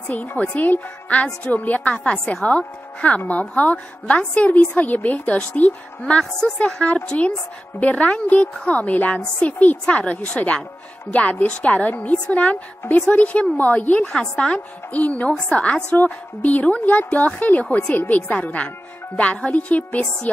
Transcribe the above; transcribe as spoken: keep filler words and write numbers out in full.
این هتل از جمله قفسه ها، حمام ها و سرویس های بهداشتی مخصوص هر جنس به رنگ کاملا سفید طراحی شدن. گردشگران می‌تونن به طوری که مایل هستن این نه ساعت رو بیرون یا داخل هتل بگذرونن، در حالی که بسیار.